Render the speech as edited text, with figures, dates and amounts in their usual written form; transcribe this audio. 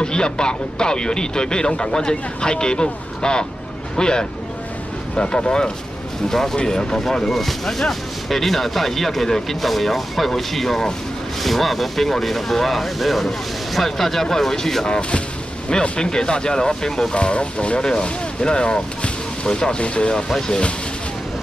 鱼仔肉有够油，你对买拢仝款这海鸡母啊，几个？啊，包包啊，毋知影几个啊，包包就好。欸，你若早鱼仔摕著紧动的哦，快回去哦，因为我也无冰予你了，无啊，没有了，快大家快回去啊！没有冰给大家了，我冰无够，拢用了了。今仔哦，会走伤济啊，歹势啊。